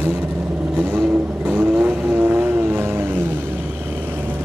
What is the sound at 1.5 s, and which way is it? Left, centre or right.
Vehicle, right.